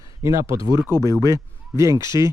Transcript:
I na podwórku byłby większy.